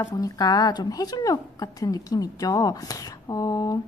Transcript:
보니까 좀 해질녘 같은 느낌 있죠.